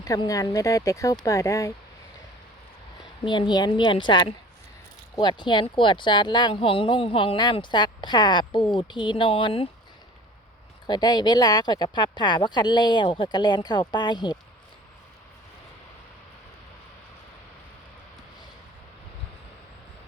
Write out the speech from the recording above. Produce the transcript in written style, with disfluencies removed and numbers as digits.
ทำงานไม่ได้แต่เข้าป่าได้ เมียนเหียนเมียนสาร กวาดเหียนกวาดสารล้างห้องนุ่งห้องน้ำซักผ้าปูที่นอน ข่อยได้เวลาข่อยก็พับผ้าว่าคันแล้วข่อยก็แล่นเข้าป่าเห็ด